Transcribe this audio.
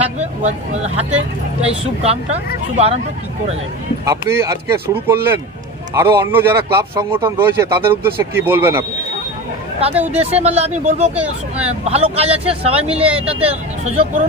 থাকবে, ওর হাতে এই শুভ কামটা, শুভ আরম্ভ কি করা যাবে। আপনি আজকে শুরু করলেন, আরো অন্য যারা ক্লাব সংগঠন রয়েছে তাদের উদ্দেশ্যে কি বলবেন আপনি? তাদের উদ্দেশ্যে মানে আমি বলবো কি ভালো কাজ আছে, সবাই মিলে এটাতে সুযোগ করুন।